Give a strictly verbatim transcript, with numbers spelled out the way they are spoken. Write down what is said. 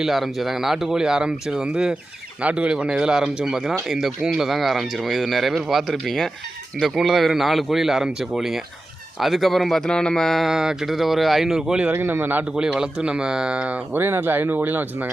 ஆரம்பிச்சதாங்க. நாட்டுக்கோழி ஆரம்பித்தது வந்து நாட்டுக்கோழி பண்ணை எதில் ஆரம்பித்தோம் பார்த்தீங்கன்னா இந்த கூண்டில் தாங்க ஆரம்பிச்சிருப்போம். இது நிறைய பேர் பார்த்துருப்பீங்க. இந்த கூண்டில் தான் வெறும் நாலு கோழியில் ஆரம்பித்த கோழிங்க. அதுக்கப்புறம் பார்த்தீங்கன்னா நம்ம கிட்டத்தட்ட ஒரு ஐநூறு கோழி வரைக்கும் நம்ம நாட்டுக்கோழியை வளர்த்து நம்ம ஒரே நேரத்தில் ஐநூறு கோழிலாம் வச்சுருந்தாங்க.